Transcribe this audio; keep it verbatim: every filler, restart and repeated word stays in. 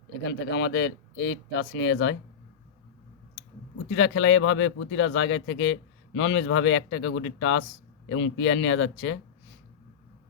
এখান থেকে আমাদের এইট টাচ নিয়ে যায়। প্রতিটা খেলায় এভাবে প্রতিটা জায়গায় থেকে নন মিসভাবে এক টাকা গুটির টাচ এবং পিয়ার নেওয়া যাচ্ছে।